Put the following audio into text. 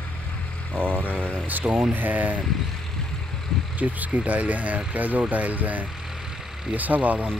और स्टोन है, चिप्स की टाइलें हैं, कैजो टाइल्स हैं, ये सब आप हम।